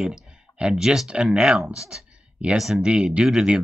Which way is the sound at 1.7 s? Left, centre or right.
Centre.